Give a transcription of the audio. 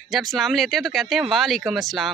जब सलाम लेते हैं तो कहते हैं वालेकुम अस्सलाम।